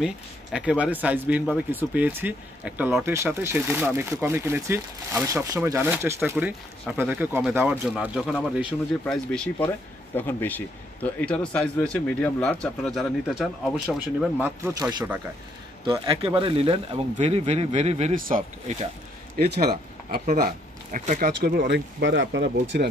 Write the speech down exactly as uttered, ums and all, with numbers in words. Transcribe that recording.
আমি একেবারে সাইজবিহীনভাবে কিছু পেয়েছি একটা লটের সাথে, সেই জন্য আমি একটু কমে কিনেছি। আমি সবসময় জানার চেষ্টা করি আপনাদেরকে কমে দেওয়ার জন্য, আর যখন আমার রেশো অনুযায়ী প্রাইস বেশি পড়ে তখন বেশি। তো এটারও সাইজ রয়েছে মিডিয়াম লার্জ, আপনারা যারা নিতে চান অবশ্যই অবশ্যই নেবেন মাত্র ছয়শো টাকায়। তো একেবারে লিলেন এবং very very very very soft এটা। এছাড়া আপনারা একটা কাজ করবেন, অনেকবার আপনারা বলছিলেন।